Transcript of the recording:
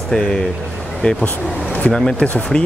Pues finalmente sufrí.